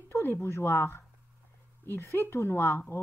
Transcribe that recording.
Tous les bougeoirs. Il fait tout noir.